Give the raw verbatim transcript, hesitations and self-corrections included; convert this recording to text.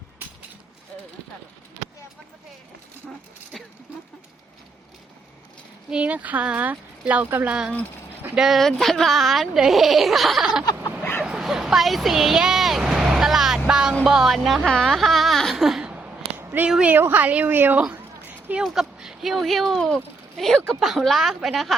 เออนั่นแต่ นี่นะคะ เรากำลังเดินจากร้านเดอะเฮค่ะ ไปสี่แยกตลาดบางบอนนะคะค่ะ รีวิวค่ะ รีวิว หิ้วกับหิ้วหิ้วหิ้วกระเป๋าลากไปนะคะ